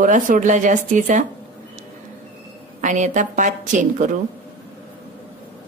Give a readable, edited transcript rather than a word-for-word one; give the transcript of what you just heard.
दोरा सोडला जास्तीचा आणि आता 5 चेन करू.